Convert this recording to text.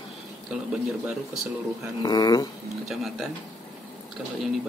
Kalau Banjarbaru keseluruhan kecamatan, kalau yang di